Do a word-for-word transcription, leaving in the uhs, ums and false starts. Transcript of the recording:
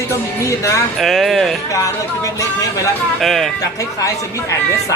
ก็มีมีดนะ เออ นาฬิกาด้วยคือแม่งเละเทะไปแล้ว เออ จากคล้ายๆ Smith and Wesson.